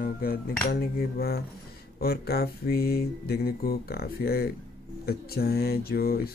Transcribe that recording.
होगा। निकालने के बाद और काफ़ी देखने को काफ़ी अच्छा है जो।